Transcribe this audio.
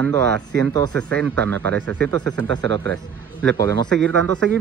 A 160 me parece, 160.03. Le podemos seguir dando seguimiento.